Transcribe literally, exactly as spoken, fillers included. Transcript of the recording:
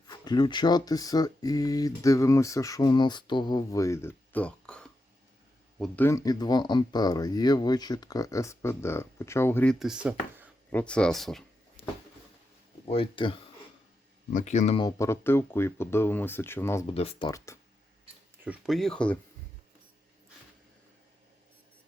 Включатися і дивимося, що у нас з того вийде. Так. один і два ампера. Є вичитка С П Д. Почав грітися процесор. Давайте накинемо оперативку і подивимося, чи в нас буде старт. Що ж, поїхали.